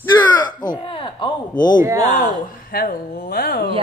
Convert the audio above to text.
Yeah! Oh. Yeah. Oh. Whoa. Yeah. Whoa. Hello.